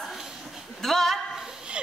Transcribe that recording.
Два.